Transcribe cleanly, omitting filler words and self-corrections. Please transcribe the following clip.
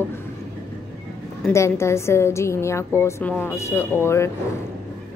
Dianthus, जीनिया, Cosmos और।